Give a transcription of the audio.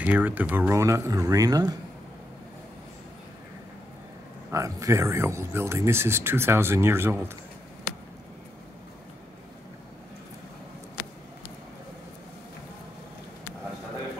Here at the Verona Arena. A very old building. This is 2,000 years old.